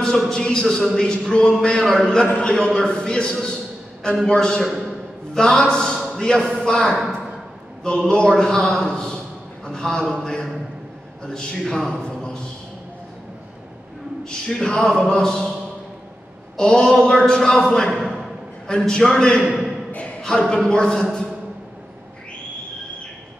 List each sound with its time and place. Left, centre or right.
0.3 s a man's voice: centre
8.0 s a man's voice: centre
11.6 s a man's voice: centre
12.1 s a sound: centre
14.3 s a man's voice: centre
16.5 s a man's voice: centre
18.7 s a man's voice: centre
19.9 s a sound: left
20.2 s a man's voice: centre